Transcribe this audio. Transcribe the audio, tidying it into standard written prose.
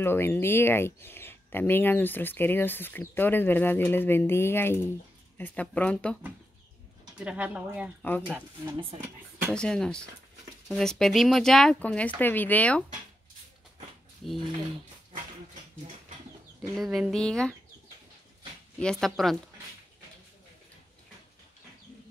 Lo bendiga y también a nuestros queridos suscriptores, ¿verdad? Dios les bendiga y hasta pronto. Voy a dejarla, voy a la mesa. Entonces nos despedimos ya con este video y Dios les bendiga y hasta pronto.